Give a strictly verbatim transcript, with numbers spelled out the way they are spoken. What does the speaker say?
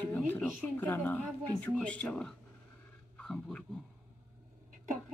Dziewiąty rok gra na pięciu kościołach w Hamburgu.